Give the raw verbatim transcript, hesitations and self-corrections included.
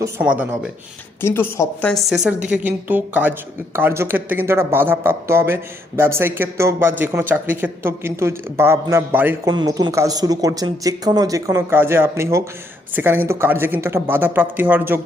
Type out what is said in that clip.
সমাধান হবে। কিন্তু সপ্তাহের শেষের দিকে কিন্তু কাজ কার্যক্ষেত্রে কিন্তু একটা বাধাপ্রাপ্ত হবে, ব্যবসায়িক ক্ষেত্রে হোক বা যে কোনো চাকরি ক্ষেত্রে হোক কিন্তু, বা আপনার বাড়ির কোনো নতুন কাজ শুরু করছেন, যে কোনো যে কোনো কাজে আপনি হোক, সেখানে কিন্তু কার্যে কিন্তু একটা বাধাপ্রাপ্তি হওয়ার যোগ।